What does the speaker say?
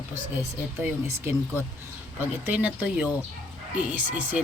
Tapos guys, ito yung skin coat. Pag ito'y natuyo, iis-isin.